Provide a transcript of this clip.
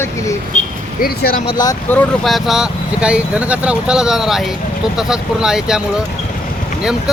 केली. बीड शहरामधला करोड रुपयाचा जे काही घनकचरा उचलला जाणार आहे तो तसाच पूर्ण आहे. त्यामुळं नेमकं.